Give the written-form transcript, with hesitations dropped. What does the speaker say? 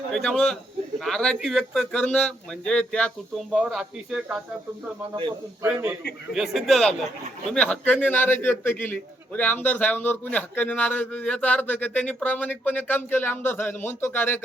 त्याच्यामुळं नाराजी व्यक्त करणं म्हणजे त्या कुटुंबावर अतिशय काका तुमचं मनापासून प्रेम आहे हे सिद्ध झालं. तुम्ही हक्काने नाराजी व्यक्त केली. उद्या आमदार साहेबांवर कुणी हक्काने नाराज, याचा अर्थ का त्यांनी प्रामाणिकपणे काम केलं आमदार साहेब म्हणून तो कार्य.